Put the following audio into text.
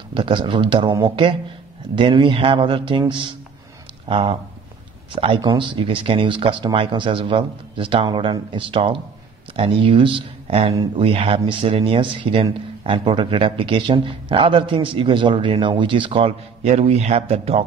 the ROM. Okay, then we have other things, icons. You guys can use custom icons as well. Just download and install and use. And we have miscellaneous, hidden and protected application and other things you guys already know, which is called, here we have the dock.